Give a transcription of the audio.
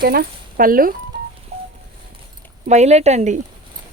ఓకేనా? పళ్ళు వైలెట్ అండి.